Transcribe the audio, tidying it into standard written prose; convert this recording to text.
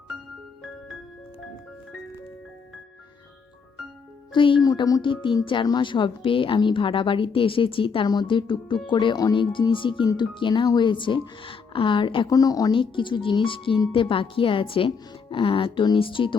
তো এই মোটামুটি 3-4 মাস হবে আমি ভাড়া বাড়িতে এসেছি। তার মধ্যে টুকটুক করে অনেক জিনিসই কিন্তু কেনা হয়েছে, আর এখনও অনেক কিছু জিনিস কিনতে বাকি আছে। তো নিশ্চয়ই।